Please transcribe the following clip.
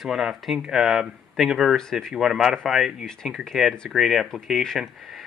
One off Thingiverse. If you want to modify it, use Tinkercad. It's a great application.